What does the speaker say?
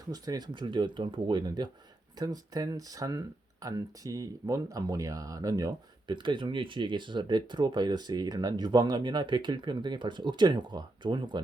텅스텐이 검출되었다는 보고가 있는데요. 텅스텐 산 안티몬 암모니아는요, 몇 가지 종류의 쥐에게 있어서 레트로바이러스에 일어난 유방암이나 백혈병 등의 발생 억제하는 효과가 좋은 효과네요.